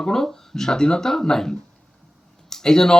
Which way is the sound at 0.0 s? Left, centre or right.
Centre.